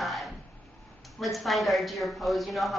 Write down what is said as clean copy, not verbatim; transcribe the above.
Time. Let's find our deer pose. You know how